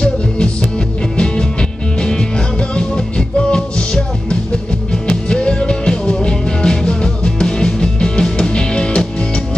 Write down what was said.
Jealousy. I'm gonna keep on shouting, baby, tell 'em you're the one I love.